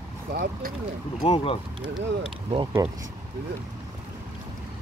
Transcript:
Sábado, né? Tudo bom, Clóvis? Beleza? Bom, Clóvis. Beleza.